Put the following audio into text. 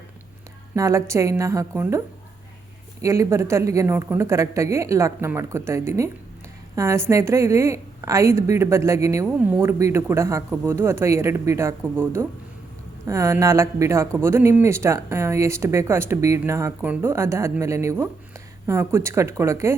4 ಚೈನ್ನ ಹಾಕ್ಕೊಂಡು ಎಲ್ಲಿ ಬರುತ್ತೆ ಅಲ್ಲಿಗೆ ನೋಡಿಕೊಂಡು ಕರೆಕ್ಟಾಗಿ ಲಾಕ್ನ ಮಾಡ್ಕೋತಾ ಇದ್ದೀನಿ. ಸ್ನೇಹಿತರೆ, ಇಲ್ಲಿ 5 ಬೀಡ್ ಬದಲಾಗಿ ನೀವು 3 ಬೀಡು ಕೂಡ ಹಾಕ್ಕೋಬೋದು ಅಥವಾ 2 ಬೀಡ್ ಹಾಕ್ಕೋಬೋದು, 4 ಬೀಡ್ ಹಾಕ್ಕೋಬೋದು, ನಿಮ್ಮ ಇಷ್ಟ. ಎಷ್ಟು ಬೇಕೋ ಅಷ್ಟು ಬೀಡನ್ನ ಹಾಕ್ಕೊಂಡು ಅದಾದಮೇಲೆ ನೀವು ಕುಚ್ಚು ಕಟ್ಕೊಳ್ಳೋಕ್ಕೆ.